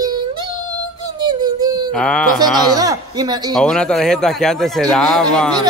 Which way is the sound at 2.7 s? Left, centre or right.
Centre.